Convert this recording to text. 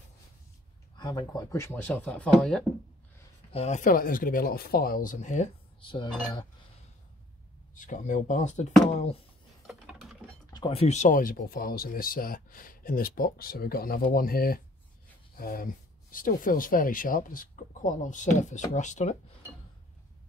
I haven't quite pushed myself that far yet. I feel like there's going to be a lot of files in here, so it's got a Mill Bastard file. There's quite a few sizable files in this box. So we've got another one here. Still feels fairly sharp. It's got quite a lot of surface rust on it.